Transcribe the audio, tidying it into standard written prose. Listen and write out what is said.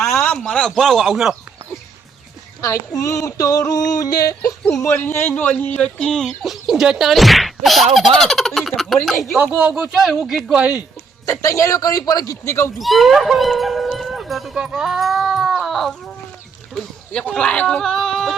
આ મારા ઉભા આવું હેડો. આ હું તોરું ને ઉંમર ને નોની હતી જતા રે. એ તારો ભા એ મરી નહીં ગયો. અગો અગો છે એવું ગીત ગોહી. તે તૈયારીઓ કરવી પડે ગીતની કહું છું. નટુ કાકા. એ કોક લાયક.